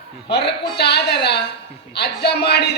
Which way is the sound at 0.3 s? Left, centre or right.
Left.